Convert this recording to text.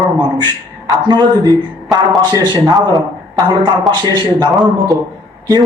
মানুষ, আপনারা যদি তার পাশে এসে না দাঁড়ান, তাহলে তার পাশে এসে দাঁড়ানোর মতো কেউ।